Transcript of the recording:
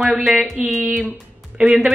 Mueble y evidentemente.